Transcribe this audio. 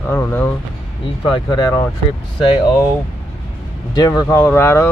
I don't know. You could probably cut out on a trip to say, oh, Denver, Colorado.